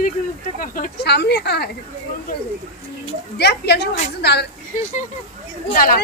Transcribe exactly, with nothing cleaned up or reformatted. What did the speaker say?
সামনে আয়। দেখ পিয়াংশু হাসছে, দাঁড়া দাঁড়া।